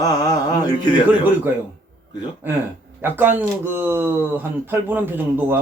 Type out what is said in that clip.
이렇게 돼야 돼요. 그러니까요. 그죠? 예. 약간 그 한 8분음표 정도가.